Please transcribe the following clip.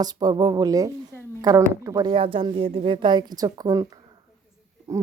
পড়বো বলে, কারণ একটু পরে আজান দিয়ে দিবে, তাই কিছুক্ষণ।